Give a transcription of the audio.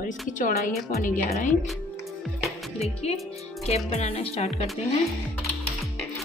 और इसकी चौड़ाई है 10.75 इंच। देखिए कैप बनाना स्टार्ट करते हैं।